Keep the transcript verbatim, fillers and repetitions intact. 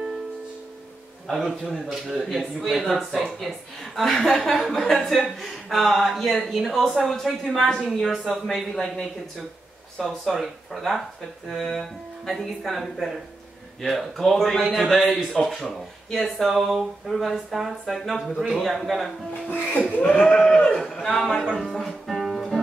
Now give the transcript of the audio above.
I will tune it, but uh, you play Yes, we are not third song. safe, yes. Uh, but uh, yeah, you know, also I will try to imagine yourself maybe like naked too. So sorry for that, but uh, I think it's gonna be better. Yeah, clothing today is optional. Yeah, so everybody starts like, no, really, I'm gonna. Now Marco.